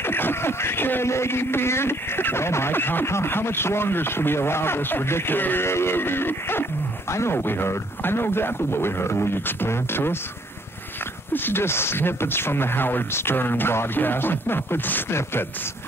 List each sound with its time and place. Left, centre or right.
0.0 s speech: left
11.3 s speech: left